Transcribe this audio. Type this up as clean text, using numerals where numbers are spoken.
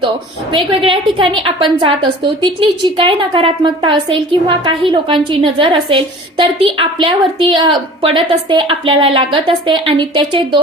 वेगवेगळ्या ठिकाणी आपण जात असतो, तिथली जी काही नकारात्मकता असेल किंवा काही लोकांची नजर असेल तर ती आपल्यावरती पडत असते, आपल्याला लागत असते आणि त्याचे दोष.